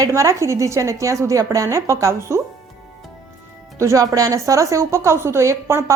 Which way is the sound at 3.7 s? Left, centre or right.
Right.